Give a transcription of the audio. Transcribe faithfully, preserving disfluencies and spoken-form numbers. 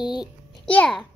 Yeah.